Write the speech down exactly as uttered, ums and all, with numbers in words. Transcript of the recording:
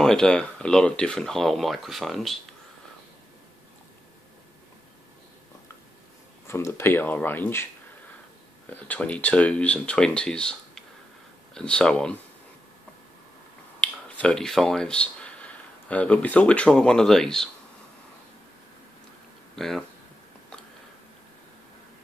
Tried uh, a lot of different Heil microphones from the P R range, uh, twenty-twos and twenties and so on, thirty-fives, uh, but we thought we'd try one of these. Now,